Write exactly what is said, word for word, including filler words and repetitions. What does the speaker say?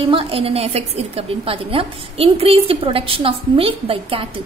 என்னென்ன எஃபெக்ட்ஸ் இருக்கு அப்படின்னு பார்த்தீங்கன்னா, increased production of milk by cattle.